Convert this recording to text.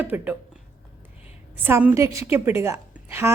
സംരക്ഷിക്കപ്പെടുക.